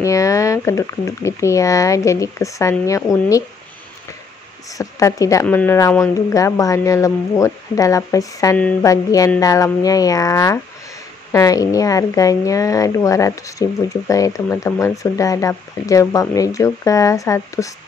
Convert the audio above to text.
Kedut-kedut gitu ya, jadi kesannya unik serta tidak menerawang juga, bahannya lembut, ada lapisan bagian dalamnya ya. Nah, ini harganya 200.000 juga ya teman-teman, sudah dapat jilbabnya juga satu.